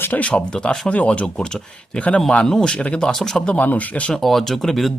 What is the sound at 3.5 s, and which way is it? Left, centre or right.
Speech, left.